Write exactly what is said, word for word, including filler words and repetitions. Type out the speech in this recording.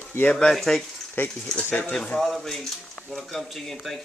Yeah, but take take let's take Heavenly Father, we want to come to you and thank